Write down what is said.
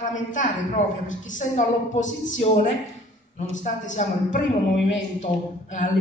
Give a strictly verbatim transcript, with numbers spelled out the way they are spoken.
Parlamentare proprio, perché essendo all'opposizione, nonostante siamo il primo movimento eh, a